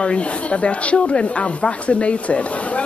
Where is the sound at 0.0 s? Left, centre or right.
Left.